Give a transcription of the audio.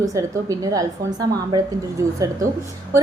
Juice എടുത്തു. പിന്നെ ഒരു അൽഫോൺസ മാമ്പഴത്തിന്റെ ഒരു ജ്യൂസ് എടുത്തു. ഒരു